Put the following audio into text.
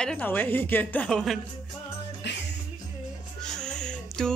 I don't know where he get that one.